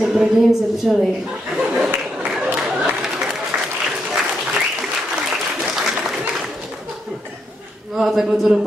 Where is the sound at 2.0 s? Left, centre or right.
Centre.